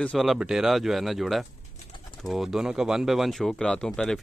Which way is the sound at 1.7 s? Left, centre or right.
Left.